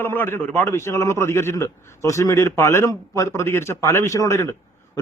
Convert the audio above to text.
നമ്മൾ കണ്ടിട്ടുണ്ട്, ഒരുപാട് വിഷയങ്ങൾ നമ്മൾ പ്രതികരിച്ചിട്ടുണ്ട്. സോഷ്യൽ മീഡിയയിൽ പലരും പ്രതികരിച്ച പല വിഷയങ്ങളുണ്ടായിട്ടുണ്ട്.